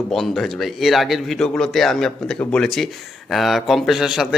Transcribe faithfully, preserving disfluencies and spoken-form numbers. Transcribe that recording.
বন্ধ হয়ে যাবে। এর আগের ভিডিওগুলোতে আমি আপনাদেরকে বলেছি কম্প্রেসারের সাথে।